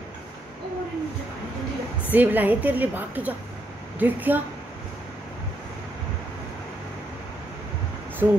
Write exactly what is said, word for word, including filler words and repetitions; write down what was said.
सेब लाए तेरे लिए, भाग के जा। देख क्या।